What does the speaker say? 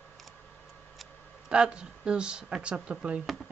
That is acceptably.